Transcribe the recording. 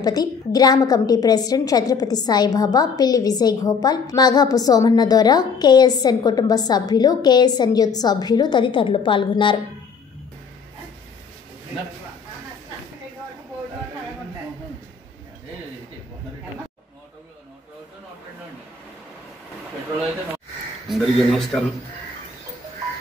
గ్రామ committee president Chhatrapati Saibaba, పిల్లి విజయ్ గోపాల్, మగాపు సోమన్న దొర, కేఎస్ఎన్ కుటుంబ సభ్యులు, కేఎస్ఎన్ యూత్ సభ్యులు తదితరులు పాల్గొన్నారు. అందరికీ నమస్కారం.